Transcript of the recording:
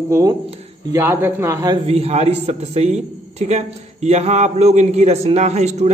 को याद रखना है विहारी सतसई, ठीक है। यहाँ आप लोग इनकी रचना है स्टूडेंट।